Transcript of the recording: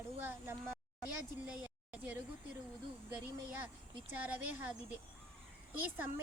ನಮ್ಮ ಮಂಡ್ಯ ಜಿಲ್ಲೆಯಲ್ಲಿ ಜರುಗುತ್ತಿರುವುದು ಗರಿಮೆಯ ವಿಚಾರವೇ ಆಗಿದೆ. ಈ.